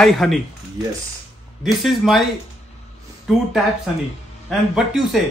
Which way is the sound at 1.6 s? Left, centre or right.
Centre.